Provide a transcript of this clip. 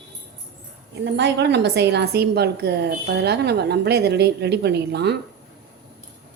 இந்த மாதிரி கூட நம்ம செய்யலாம். சீம்பாலுக்கு பதிலாக நம்மளே இதை ரெடி பண்ணிடலாம்.